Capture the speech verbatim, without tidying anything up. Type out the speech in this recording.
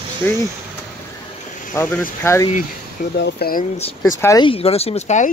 See? All the Miss Patti LaBelle fans. Miss Patti? You gonna see Miss Patti?